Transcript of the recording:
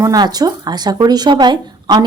কেমন আছো? আশা করি সবাই অনেক।